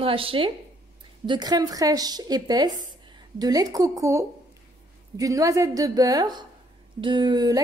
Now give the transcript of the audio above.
Hachée, de crème fraîche épaisse, de lait de coco, d'une noisette de beurre, de la